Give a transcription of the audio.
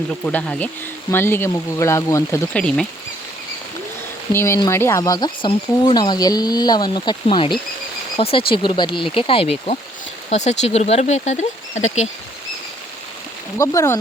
ಕೂಡ ಹಾಗೆ ಮಲ್ಲಿಗೆ ಮೊಗ್ಗುಗಳಾಗುವಂಥದ್ದು ಕಡಿಮೆ. ನೀವೇನು ಮಾಡಿ, ಆವಾಗ ಸಂಪೂರ್ಣವಾಗಿ ಎಲ್ಲವನ್ನು ಕಟ್ ಮಾಡಿ ಹೊಸ ಚಿಗುರು ಬರಲಿಕ್ಕೆ ಕಾಯಬೇಕು. ಹೊಸ ಚಿಗುರು ಬರಬೇಕಾದ್ರೆ ಅದಕ್ಕೆ ಗೊಬ್ಬರವನ್ನು.